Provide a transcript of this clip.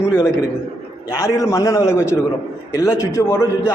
விளக்கு இருக்குது. யார் வீட்டில் மண்ணெண்ணெய் விளக்கு வச்சுருக்கிறோம்? எல்லாம் சுவிட்சை போடுறோம், சுவிட்சை.